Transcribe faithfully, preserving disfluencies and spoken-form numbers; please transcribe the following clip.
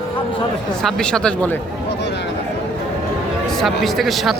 ছাব্বিশ সাতাশ বলে। ছাব্বিশ থেকে সাত।